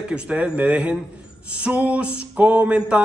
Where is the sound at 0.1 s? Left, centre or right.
Centre.